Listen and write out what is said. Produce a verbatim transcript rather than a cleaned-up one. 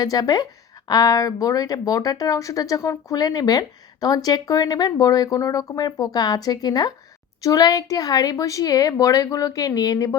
যাবে। আর বড়ইটা বটাটার অংশটা যখন খুলে নেবেন তখন চেক করে নেবেন বড়ই কোনো রকমের পোকা আছে কি না। চুলায় একটি হাঁড়ি বসিয়ে বড়ইগুলোকে নিয়ে নেব।